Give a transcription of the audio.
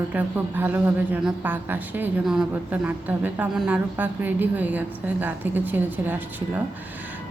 খুব ভালোভাবে যেন পাক আসে, এই জন্য অনবরত নাড়তে হবে। তো আমার নাড়ু পাক রেডি হয়ে গেছে, গা থেকে ছেড়ে ছেড়ে আসছিল।